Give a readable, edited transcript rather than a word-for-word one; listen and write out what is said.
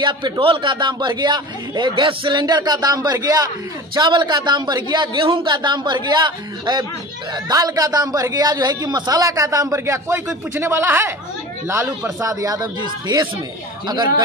Petrol का दाम बढ़ गया, गैस सिलेंडर का दाम बढ़ गया, चावल का दाम बढ़ गया, गेहूं का दाम बढ़ गया, दाल का दाम बढ़ गया, जो है कि मसाला का दाम बढ़ गया। कोई कोई पूछने वाला है? लालू प्रसाद यादव जी इस देश में अगर।